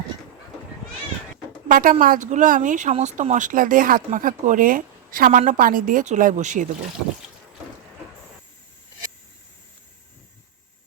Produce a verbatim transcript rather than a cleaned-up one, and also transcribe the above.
বাটা মাছগুলো আমি সমস্ত মশলা দিয়ে হাত মাখা করে সামান্য পানি দিয়ে চুলায় বসিয়ে দেবো।